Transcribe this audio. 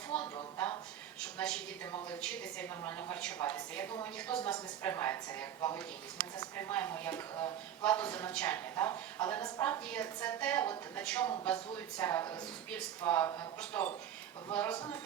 Фонду, да, щоб наші діти могли вчитися і нормально харчуватися. Я думаю, ніхто з нас не сприймає це як благодійність. Ми це сприймаємо як плату за навчання. Да? Але насправді це те, от, на чому базуються суспільства. Просто в розвинутих